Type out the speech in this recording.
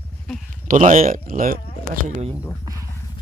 Tôi nói lời đã sẽ dùng duab.